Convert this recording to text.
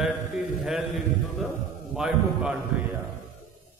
That is held into the mitochondria.